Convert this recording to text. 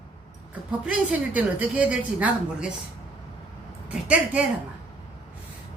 그 퍼플링 생길 때는 어떻게 해야 될지 나도 모르겠어. 될 대로 되라 마.